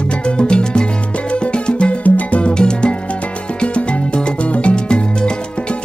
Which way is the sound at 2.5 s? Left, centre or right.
Left.